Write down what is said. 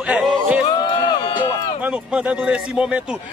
É esse boa, mano, mandando nesse momento.